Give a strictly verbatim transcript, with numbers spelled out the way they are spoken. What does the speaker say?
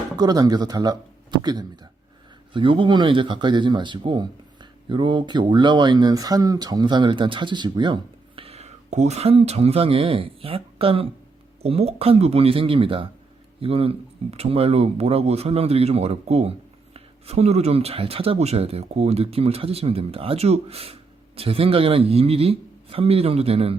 끌어당겨서 달라붙게 됩니다. 그래서 이 부분은 이제 가까이 대지 마시고 이렇게 올라와 있는 산 정상을 일단 찾으시고요. 그 산 정상에 약간 오목한 부분이 생깁니다. 이거는 정말로 뭐라고 설명드리기 좀 어렵고 손으로 좀 잘 찾아보셔야 돼요. 그 느낌을 찾으시면 됩니다. 아주 제 생각에는 이 밀리미터, 삼 밀리미터 정도 되는.